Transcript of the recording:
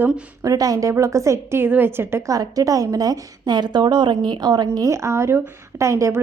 ഒരു time ടേബിളൊക്കെ set ചെയ്ത് വെച്ചിട്ട് കറക്റ്റ് ടൈമിനെ നേരത്തോടെ ഉറങ്ങി ഉറങ്ങി ആ ഒരു ടൈം ടേബിൾ.